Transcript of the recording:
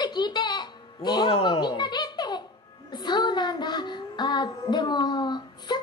て聞いて、ペアもみんなでって。そうなんだ。あ、でもさっ